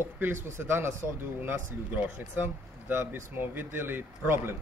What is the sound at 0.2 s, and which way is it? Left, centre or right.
Speech, right.